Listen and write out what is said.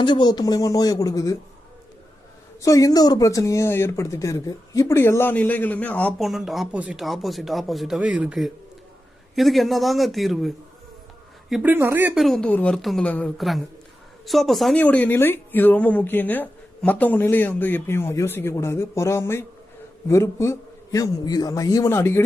பஞ்சபூதத்து மூலயமா நோயை கொடுக்குது. ஸோ இந்த ஒரு பிரச்சனையை ஏற்படுத்திகிட்டே இருக்குது. இப்படி எல்லா நிலைகளுமே ஆப்போனண்ட், ஆப்போசிட், ஆப்போசிட்டாகவே இருக்குது. இதுக்கு என்னதாங்க தீர்வு? இப்படி நிறைய பேர் வந்து ஒரு வருத்தங்களை இருக்கிறாங்க. ஸோ அப்போ சனியோடைய நிலை இது ரொம்ப முக்கியங்க. மற்றவங்க நிலையை வந்து எப்பயும் யோசிக்கக்கூடாது. பொறாமை, வெறுப்பு, ஏன் நான் ஈவன் அடிக்கடி.